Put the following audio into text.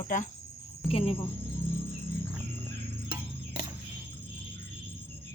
ওটা কে নেব।